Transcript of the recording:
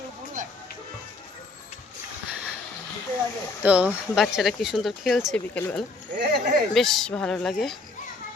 তো বাচ্চারা কি সুন্দর খেলছে বিকেলবেলা, বেশ ভালো লাগে।